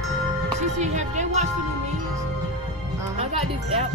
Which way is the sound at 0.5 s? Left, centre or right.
Centre.